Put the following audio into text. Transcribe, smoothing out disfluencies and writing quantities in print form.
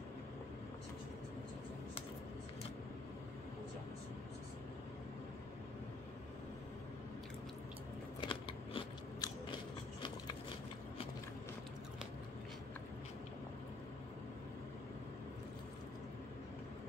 진실을 듣고자 하지 않으신 줄 알면서 보지 않을 수는 없었습니다. 무시하는 것이 좋을.